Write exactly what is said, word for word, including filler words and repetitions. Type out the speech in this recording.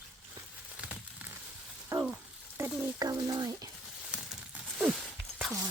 โอ้ต้นนี้เก่าน้อย ถอน.